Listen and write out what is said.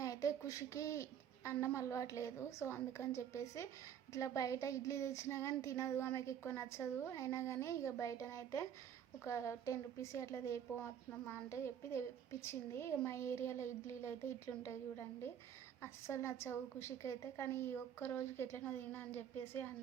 అయితే ఖుషికి అన్నం అలవాట్లేదు. సో అందుకని చెప్పేసి ఇట్లా బయట ఇడ్లీ తెచ్చినా కానీ తినదు, ఆమెకి ఎక్కువ నచ్చదు. అయినా కానీ ఇక బయటనైతే ఒక 10 రూపీస్ అట్లా తేపో అత్తమ్మ అంటే చెప్పి తెప్పించింది. ఇక మా ఏరియాలో ఇడ్లీలు అయితే ఇట్లుంటాయి చూడండి, అస్సలు నచ్చవు ఖుషికి అయితే. కానీ ఈ ఒక్క రోజుకి ఎట్లనో తిన అని చెప్పేసి.